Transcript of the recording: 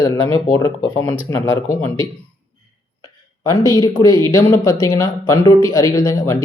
எல்லாமே போடுறதுக்கு பர்ஃபார்மன்ஸுக்கு நல்லாயிருக்கும் வண்டி. வண்டி இருக்கக்கூடிய இடம்னு பார்த்தீங்கன்னா பண்ருட்டி அருகில் தாங்க வண்டி.